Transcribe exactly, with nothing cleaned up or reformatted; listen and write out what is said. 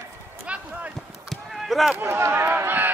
Μπράβο.